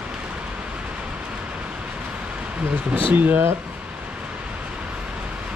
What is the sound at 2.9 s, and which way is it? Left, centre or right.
Speech, right.